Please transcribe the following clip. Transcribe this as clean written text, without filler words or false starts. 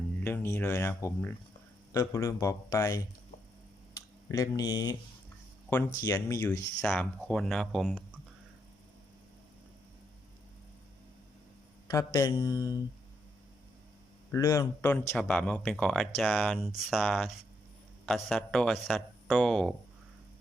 เรื่องนี้เลยนะผม ผมลืมบอกไป เล่มนี้ คนเขียนมีอยู่3คนนะผม ถ้าเป็น เรื่องต้นฉบับมันเป็นของอาจารย์ซา อาซาโตะอาซาโตะ